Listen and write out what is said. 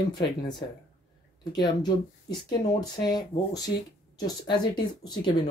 Fragrance है, ठीक है। अब जो इसके नोट्स हैं वो उसी जो as it is उसी के भी।